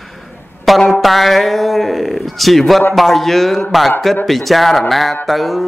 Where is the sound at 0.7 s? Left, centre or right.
Centre.